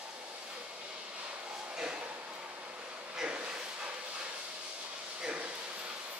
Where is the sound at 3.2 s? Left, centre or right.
Centre.